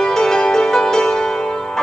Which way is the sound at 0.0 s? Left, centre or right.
Centre.